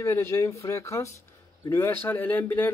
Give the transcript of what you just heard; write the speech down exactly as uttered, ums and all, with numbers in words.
Vereceğim frekans Universal L N B'ler.